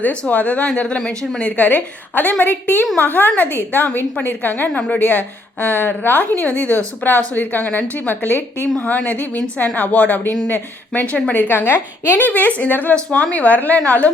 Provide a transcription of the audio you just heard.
So அதை தான் இந்த இடத்துல மென்ஷன் பண்ணியிருக்காரு. அதே மாதிரி டீம் மகாநதி தான் வின் பண்ணியிருக்காங்க. நம்மளுடைய ராகினி வந்து இது சூப்பராக சொல்லியிருக்காங்க. நன்றி மக்களே, team Mahanadi wins and award அப்படின்னு மென்ஷன் பண்ணியிருக்காங்க. எனிவேஸ், இந்த இடத்துல சுவாமி வரலனாலும்